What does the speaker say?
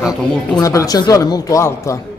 Una percentuale molto alta.